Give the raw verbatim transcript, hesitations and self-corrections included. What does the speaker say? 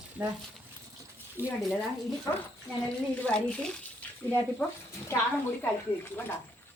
ഇതാ ഈ കണ്ടില്ലേ, ഇതാ ഇതിപ്പോൾ ഞാനെല്ലാം ഇത് വാരിയിട്ട് ഇതിനകത്തിപ്പോൾ ചാണകം കൂടി കലക്കി വെച്ചു കണ്ടോ.